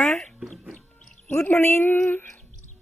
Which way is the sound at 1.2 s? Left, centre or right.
Left.